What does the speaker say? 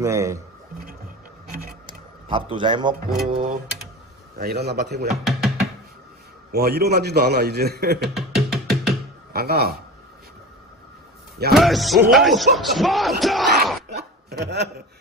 네. 밥도 잘 먹고. 야, 일어나봐, 태구야. 와, 일어나지도 않아, 이제. 아가. 야. This is Sparta!